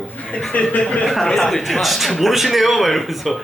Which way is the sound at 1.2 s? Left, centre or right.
Centre.